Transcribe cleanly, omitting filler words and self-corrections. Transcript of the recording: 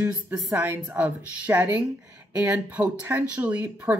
The signs of shedding and potentially prevent.